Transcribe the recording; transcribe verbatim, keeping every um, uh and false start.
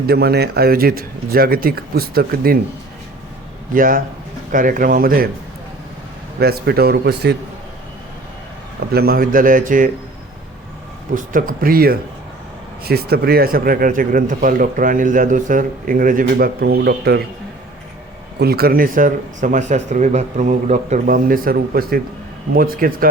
विद्यमाने आयोजित जागतिक पुस्तक दिन या कार्यक्रमामध्ये व्यासपीठावर उपस्थित आपल्या महाविद्यालयाचे पुस्तकप्रिय, शिस्तप्रिय अशा प्रकारचे ग्रंथपाल डॉक्टर अनिल जाधव सर, इंग्रजी विभाग प्रमुख डॉक्टर कुलकर्णी सर, समाजशास्त्र विभाग प्रमुख डॉक्टर बामणे सर उपस्थित मोजकेच का.